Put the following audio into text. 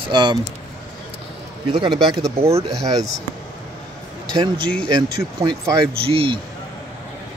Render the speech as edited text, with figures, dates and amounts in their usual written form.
If you look on the back of the board, it has 10G and 2.5G.